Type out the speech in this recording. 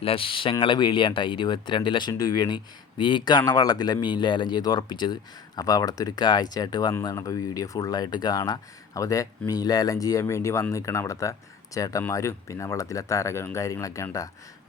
ലക്ഷങ്ങളെ വീളിയാണ് കേട്ടോ. 22 ലക്ഷം രൂപയാണ് ഈ കാണുന്ന വള്ളത്തിലെ മീൻ ലേലം ചെയ്ത് ഉറപ്പിച്ചത്. അപ്പോൾ അവിടുത്തെ ഒരു കാഴ്ചയായിട്ട് വന്നതാണ്. അപ്പോൾ വീഡിയോ ഫുള്ളായിട്ട് കാണാം. അപ്പോൾ ദേ മീൻ ലേലം ചെയ്യാൻ വേണ്ടി വന്ന് നിൽക്കണം അവിടുത്തെ ചേട്ടന്മാരും പിന്നെ വള്ളത്തിലെ തരകനും കാര്യങ്ങളൊക്കെ ഉണ്ടാ.